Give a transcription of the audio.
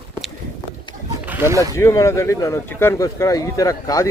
ನನ್ನ ಜೀವಮಾನದಲ್ಲಿ ನಾನು ಚಿಕನ್ಗೋಸ್ಕರ ಈ ಥರ ಕಾದಿ.